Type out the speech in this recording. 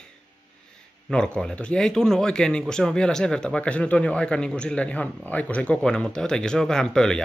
Norkoilee tosi. Ja ei tunnu oikein, niin kuin se on vielä sen verran, vaikka se nyt on jo aika niin kuin silleen ihan aikuisen kokoinen, mutta jotenkin se on vähän pöljä.